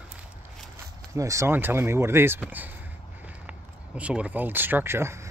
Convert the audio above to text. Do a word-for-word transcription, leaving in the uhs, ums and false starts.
There's no sign telling me what it is, but some sort of old structure.